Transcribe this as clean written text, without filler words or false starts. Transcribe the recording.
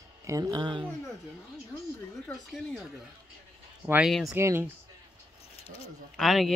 And I'm hungry. Look how skinny I got. Why you getting skinny? I didn't get.